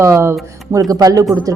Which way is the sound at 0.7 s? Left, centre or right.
Right.